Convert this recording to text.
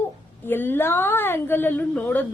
ಎಲ್ಲಾ ಆಂಗಲ್ ಅಲ್ಲೂ ನೋಡೋದು.